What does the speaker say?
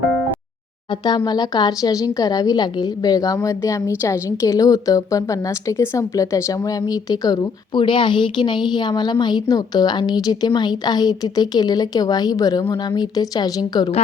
आता आम्हाला car charging करावी लागेल. बेळगावमध्ये आम्ही चार्जिंग केलं होतं, पण 50% संपलं, त्याच्यामुळे आम्ही इथे करू. पुढे आहे की नाही हे आम्हाला माहीत नव्हतं आणि जिथे माहीत आहे तिथे केलेलं केव्हाही बरं, म्हणून आम्ही इथे चार्जिंग करू.